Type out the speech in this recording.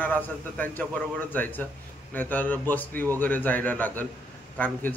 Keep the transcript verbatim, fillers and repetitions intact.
असेल तर त्यांच्याबरोबरच जायचं, नाहीतर बसनी वगैरे जायला लागेल, कारण की.